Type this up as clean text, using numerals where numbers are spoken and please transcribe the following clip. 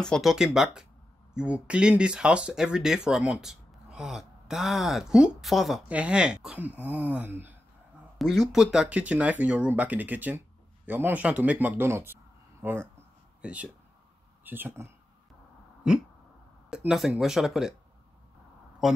For talking back, you will clean this house every day for a month. Oh, Dad. Who? Father. Come on. Will you put that kitchen knife in your room back in the kitchen? Your mom's trying to make McDonald's. Alright. She's trying. Hmm? Nothing. Where shall I put it? On.